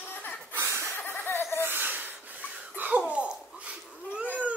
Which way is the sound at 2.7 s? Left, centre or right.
Right.